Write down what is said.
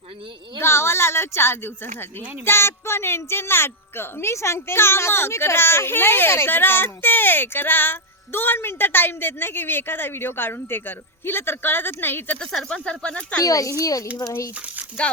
गावाला आलो 4 दिवसासाठी, त्यात पण यांचे नाटक. मी सांगते, मी काम माझं मी करा, करते. नाही करायची हे करा, कामं. ते करा. 2 मिनिटं टाइम देत नाही की मी एखादा व्हिडिओ काढून ते करू. हिला तर कळतच नाही, हिचं तर सरपंच सरपंच चाललंय. ही वाली, ही वाली, ही बघा ही. गाव.